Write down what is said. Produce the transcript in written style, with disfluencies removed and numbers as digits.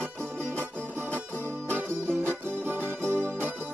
(no speech)